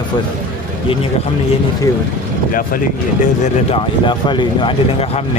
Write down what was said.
Fës. Yéen ñi nga xam ne yéen i suivre, il a fallu 2 heures de temps, il a fallu ñu andi li nga xam ne.